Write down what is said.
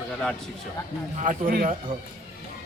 वर्गाला 8 शिक्षक. 8 वर्ग हो.